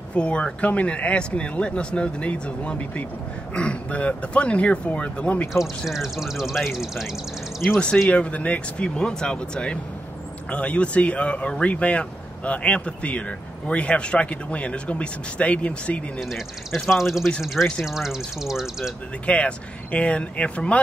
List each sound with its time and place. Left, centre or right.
0.1 s speech: centre
5.5 s speech: centre
8.1 s speech: left
16.2 s speech: centre
19.2 s speech: left